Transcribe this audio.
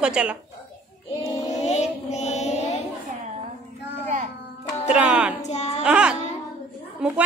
ચલો. 1, 2, 3. હા, મૂકવા.